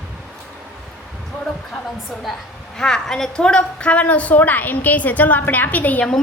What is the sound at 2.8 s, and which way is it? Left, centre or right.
A woman's voice, centre.